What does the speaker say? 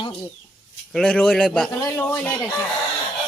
อีก ก็เลยโรยเลยบะ ก็เลยโรยเลยเลยค่ะ